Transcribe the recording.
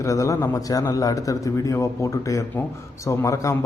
நம்ம சேனலில் அடுத்தடுத்து வீடியோவாக போட்டுகிட்டே இருப்போம். ஸோ மறக்காமல்.